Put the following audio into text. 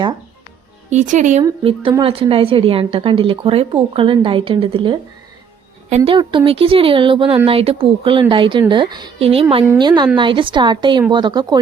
ഈ ചെടിയും വിത്ത് മുളച്ചുണ്ടായ ചെടിയാണ് കേട്ടോ. കണ്ടില്ലേ, കുറേ പൂക്കൾ ഉണ്ടായിട്ടുണ്ട് ഇതിൽ. എന്റെ ഒട്ടുമിക്ക ചെടികളിലും ഇപ്പോൾ നന്നായിട്ട് പൂക്കൾ ഉണ്ടായിട്ടുണ്ട്. ഇനി മഞ്ഞ് നന്നായിട്ട് സ്റ്റാർട്ട് ചെയ്യുമ്പോൾ അതൊക്കെ